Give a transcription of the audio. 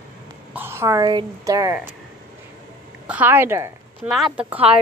Carter. Carter. Not the Carter.